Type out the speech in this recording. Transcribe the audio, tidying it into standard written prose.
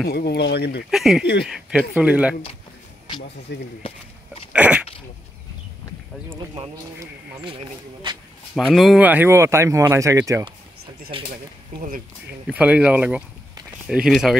মই গম নাপাওঁ কিন্তু। ভেট ফুল এইবিলাক। মাছ আছে কিন্তু। আজি অলপ মানুহ নাই নেকি ইমান? মানুহ আহিব, টাইম হোৱা নাই চাগে এতিয়াও। শান্তি শান্তি লাগে। কোনফালে যাবি? ইফালে যাব লাগিব। এইখিনি চাওক।